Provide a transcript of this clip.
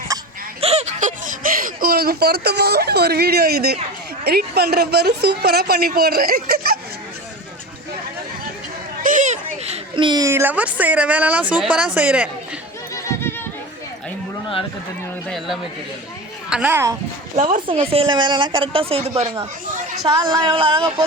உங்களுக்கு பொருத்தமான ஒரு வீடியோ இது. எடிட் பண்ணுற பாரு, சூப்பராக பண்ணி போடுறேன். நீ லவர் செய்கிற வேலைலாம் சூப்பராக செய்கிற. ஐம்புலனும் அடக்க தெரிஞ்சவனுக்கு தான் எல்லாமே தெரியும். அண்ணா, லவர்ஸுங்க செய்கிற வேலைலாம் கரெக்டாக செய்து பாருங்க. ஷால்லாம் எவ்வளோ அழகாக.